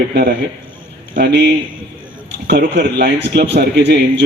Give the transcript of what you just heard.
भेटणार आहे. आणि खरोखर लायन्स क्लब सारखे जे NGO.